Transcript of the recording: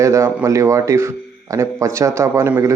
లేదా మళ్ళీ what if అనే పశ్చాత్తాపాన్ని.